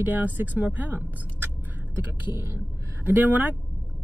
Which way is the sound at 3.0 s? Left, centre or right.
Right.